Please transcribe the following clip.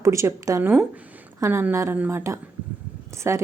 అప్పుడు చెప్తాను అని అన్నారనమాట. సరే.